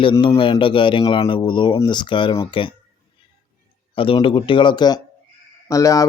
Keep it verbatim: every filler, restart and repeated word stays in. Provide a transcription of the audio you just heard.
എന്നും വേണ്ട കാര്യങ്ങളാണ് വുളൂഉം നിസ്കാരമൊക്കെ. അതുകൊണ്ട് കുട്ടികളൊക്കെ നല്ല.